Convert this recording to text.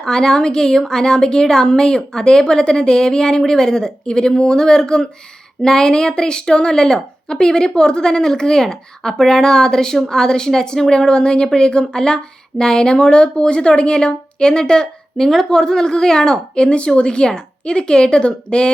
അനാമികയും അനാമികയുടെ അമ്മയും അതേപോലെ തന്നെ ദേവയാനും കൂടി വരുന്നത്. ഇവർ മൂന്ന് പേർക്കും നയനയെ അത്ര ഇഷ്ടമൊന്നുമല്ലല്ലോ. അപ്പോൾ ഇവർ പുറത്ത് തന്നെ നിൽക്കുകയാണ്. അപ്പോഴാണ് ആദർശും ആദർശിന്റെ അച്ഛനും കൂടി അങ്ങോട്ട് വന്നു കഴിഞ്ഞപ്പോഴേക്കും, അല്ല നയനമോള് പൂജ തുടങ്ങിയല്ലോ, എന്നിട്ട് നിങ്ങൾ പുറത്ത് നിൽക്കുകയാണോ എന്ന് ചോദിക്കുകയാണ്. ഇത് കേട്ടതും.